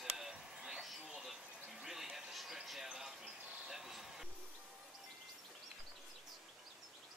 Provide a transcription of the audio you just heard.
Make sure that you really have to stretch out after it. That was a